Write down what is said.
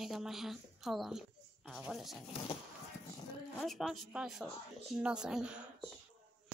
I got my hat. Hold on. What is in here? Lunchbox probably full of nothing.